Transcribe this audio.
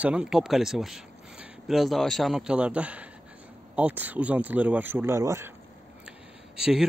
Top kalesi var. Biraz daha aşağı noktalarda alt uzantıları var, surlar var. Şehir.